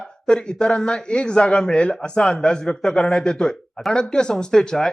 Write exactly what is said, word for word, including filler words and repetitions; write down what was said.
तर इतरांना एक जागा मिळेल असा अंदाज व्यक्त करण्यात येतोय. चाणक्य संस्थेच्या.